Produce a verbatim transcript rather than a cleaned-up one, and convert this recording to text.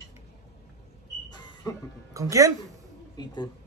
¿Con quién? Ethan.